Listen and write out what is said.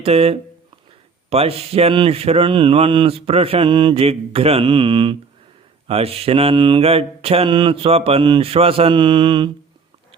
पश्यन् शृण्वन् स्पृशन् जिघ्रन् अश्नन् गच्छन् स्वपन् श्वसन्।